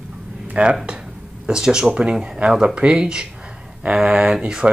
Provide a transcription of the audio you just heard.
At it's just opening another page, and if I